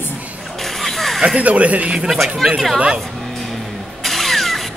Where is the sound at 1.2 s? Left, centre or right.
Right.